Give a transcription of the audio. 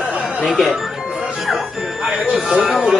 נגד.